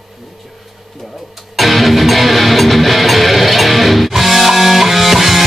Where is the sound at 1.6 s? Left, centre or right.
Centre.